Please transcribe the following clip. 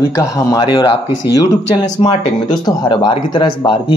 का हमारे और आपके इस YouTube channel smart take में। दोस्तों हर बार की तरह इस बार भी।